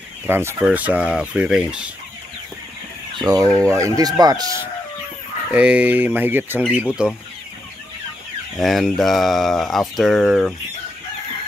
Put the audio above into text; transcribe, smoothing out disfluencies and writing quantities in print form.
Transfer sa free range. So in this batch, eh mahigit 1,000 to. And after